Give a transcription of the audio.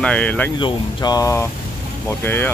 Này lãnh dùm cho một cái.